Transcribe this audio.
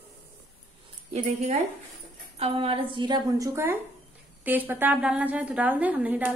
ये देखिए गाइस, अब हमारा जीरा भुन चुका है। तेज पत्ता आप डालना चाहें तो डाल दें, हम नहीं डाल।